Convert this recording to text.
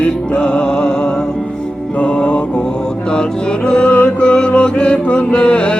있다. 너 곧 단추를 끌어 깊은 내.